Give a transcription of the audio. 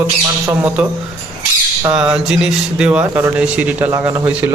মানসম্মত জিনিস দেওয়ার কারণে এই সিঁড়িটা লাগানো হয়েছিল।